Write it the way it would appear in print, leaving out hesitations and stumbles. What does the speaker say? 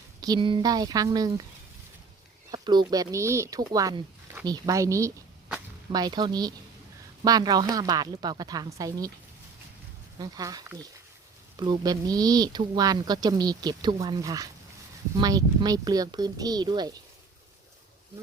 กินได้ครั้งหนึ่ง ถ้าปลูกแบบนี้ทุกวัน นี่ใบนี้ ใบเท่านี้ บ้านเรา5 บาทหรือเปล่ากระถางไซส์นี้นะคะ นี่ ปลูกแบบนี้ทุกวันก็จะมีเก็บทุกวันค่ะ ไม่เปลืองพื้นที่ด้วย